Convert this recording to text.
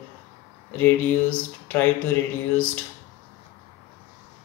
Reduced, try to reduced.